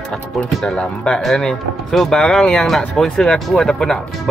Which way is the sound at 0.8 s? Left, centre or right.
Centre.